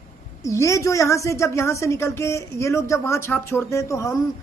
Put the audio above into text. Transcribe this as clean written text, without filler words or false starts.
ये जो यहाँ से, जब यहाँ से निकल के ये लोग जब वहाँ छाप छोड़ते हैं तो हम।